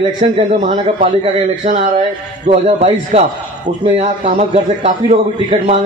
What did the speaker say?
Election के अंदर महानगर पालिका का इलेक्शन आ रहा है 2022 का, उसमें यहाँ कामतघर से काफ़ी लोग अभी टिकट मांग।